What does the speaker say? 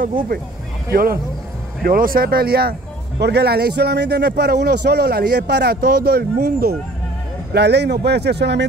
Preocupe. Yo lo sé pelear. Porque la ley solamente no es para uno solo, la ley es para todo el mundo. La ley no puede ser solamente.